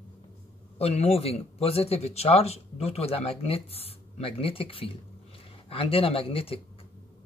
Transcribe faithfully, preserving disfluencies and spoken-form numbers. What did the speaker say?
On moving positive charge due to the magnet's magnetic field. عندنا magnetic.